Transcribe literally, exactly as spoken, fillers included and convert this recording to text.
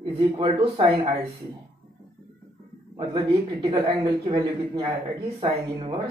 Is equal to sine I C. मतलब ये critical angle की वैल्यू कितनी आएगी? Sine inverse.